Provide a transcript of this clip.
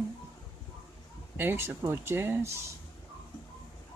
X approaches.